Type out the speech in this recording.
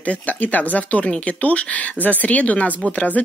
Итак, за вторник и тушь, за среду у нас будут разыгрывать.